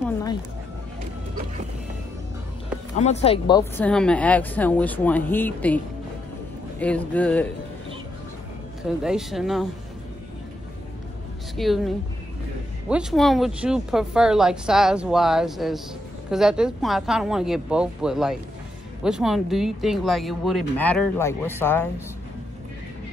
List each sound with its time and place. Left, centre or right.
0.0 s music: centre
3.0 s speech: centre
6.8 s speech: centre
8.8 s speech: centre
11.5 s speech: centre